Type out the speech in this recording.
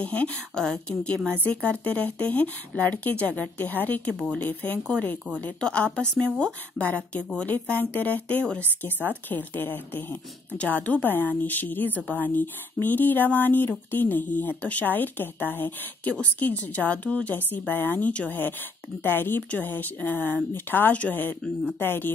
हैं क्योंकि मज़े करते रहते हैं। लड़के झगड़ते हर एक बोले फेंको रे गोले, तो आपस में वो बर्फ़ के गोले फेंकते रहते हैं और उसके साथ खेलते रहते हैं। जादू बयानी शीरी ज़ुबानी मेरी रवानी रुकती नहीं है। तो शायर कहता है कि उसकी जादू जैसी बयानी जो है, तारीफ जो है, मिठास जो है, तारीफ।